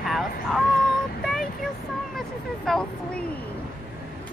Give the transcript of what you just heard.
House. Oh, thank you so much. This is so sweet.